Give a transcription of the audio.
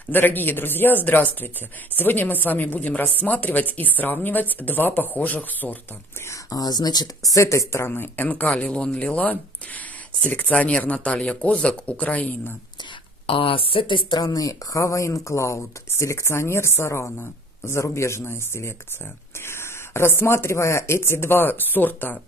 Дорогие друзья, здравствуйте! Сегодня мы с вами будем рассматривать и сравнивать два похожих сорта. Значит, с этой стороны НК Лилон Лила, селекционер Наталья Козак, Украина. А с этой стороны Hawaiian Cloud, селекционер Сарана, зарубежная селекция. Рассматривая эти два сорта